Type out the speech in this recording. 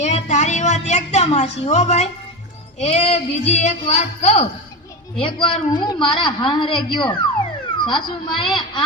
એ તારી વાત એકદમ હાચી હો ભાઈ. એ બીજી એક વાત કહું, એકવાર હું મારા હાહરે ગયો, સાસુ માએ.